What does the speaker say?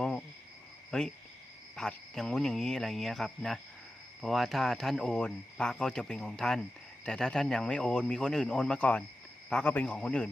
เฮ้ย ผัดอย่างงู้นอย่างนี้อะไรเงี้ยครับนะ เพราะว่าถ้าท่านโอนพระก็จะเป็นของท่าน แต่ถ้าท่านยังไม่โอนมีคนอื่นโอนมาก่อน พระก็เป็นของคนอื่น